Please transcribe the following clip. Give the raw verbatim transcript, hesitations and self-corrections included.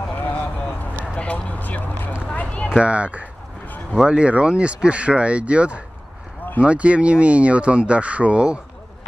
Так, Валера, он не спеша идет, но тем не менее вот он дошел.